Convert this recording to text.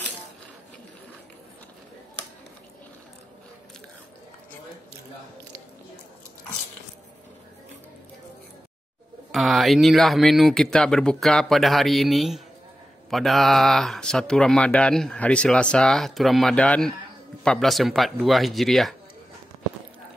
Inilah menu kita berbuka pada hari ini, pada 1 Ramadan, hari Selasa, 1 Ramadan 1442 Hijriah.